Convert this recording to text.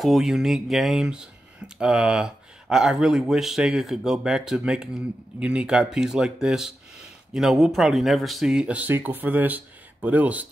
Cool, unique games. I really wish Sega could go back to making unique IPs like this. You know, we'll probably never see a sequel for this, but it was